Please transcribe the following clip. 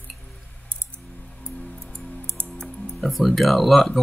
Definitely got a lot going.